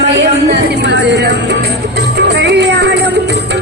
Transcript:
మధురం కళ్యాణం.